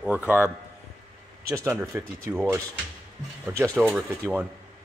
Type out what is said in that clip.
Or carb, just under 52 horse, or just over 51.